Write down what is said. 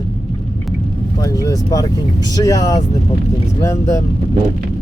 Także jest parking przyjazny pod tym względem.